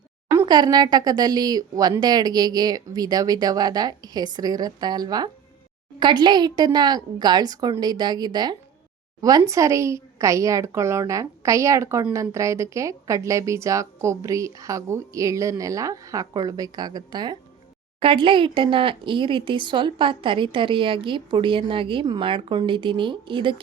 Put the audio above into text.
ನಮ್ಮ ಕರ್ನಾಟಕದಲ್ಲಿ ಒಂದೇ ಅಡುಗೆಗೆ ವಿಧ ವಿಧವಾದ ಹೆಸರಿರುತ್ತೆ ಅಲ್ವಾ? ಕಡಲೆ ಹಿಟ್ಟನ್ನು ಗಾಳಿಸ್ಕೊಂಡಿದ್ದಾಗಿದೆ. ಒಂದು ಸರಿ ಕೈ ಆಡ್ಕೊಳ್ಳೋಣ. ಕೈ ಆಡ್ಕೊಂಡ ನಂತರ ಇದಕ್ಕೆ ಕಡಲೆ ಬೀಜ, ಕೊಬ್ಬರಿ ಹಾಗೂ ಎಳ್ಳನ್ನೆಲ್ಲ ಹಾಕ್ಕೊಳ್ಬೇಕಾಗತ್ತೆ. ಕಡಲೆ ಹಿಟ್ಟನ್ನು ಈ ರೀತಿ ಸ್ವಲ್ಪ ತರಿ ತರಿಯಾಗಿ ಪುಡಿಯನ್ನಾಗಿ ಮಾಡ್ಕೊಂಡಿದ್ದೀನಿ. ಇದಕ್ಕೆ.